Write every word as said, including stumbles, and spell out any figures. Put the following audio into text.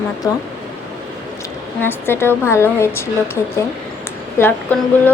মতো। নাস্তাটাও ভালো হয়েছিল খেতে। লটকনগুলো।